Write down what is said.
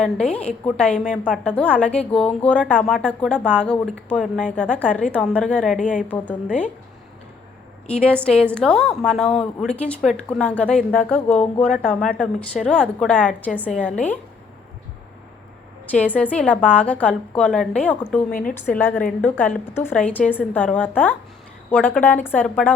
అండి, ఎక్కువ టైం ఏం పట్టదు. అలాగే గోంగూర టమాటా కూడా బాగా ఉడికిపోయి ఉన్నాయి కదా, కర్రీ తొందరగా రెడీ అయిపోతుంది. ఇదే స్టేజ్లో మనం ఉడికించి పెట్టుకున్నాం కదా ఇందాక గోంగూర టమాటో మిక్చరు, అది కూడా యాడ్ చేసేయాలి. చేసేసి ఇలా బాగా కలుపుకోవాలండి. ఒక 2 మినిట్స్ ఇలాగ రెండు కలుపుతూ ఫ్రై చేసిన తర్వాత ఉడకడానికి సరిపడా.